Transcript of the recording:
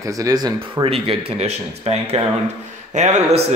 Because it is in pretty good condition. It's bank owned. They have it listed.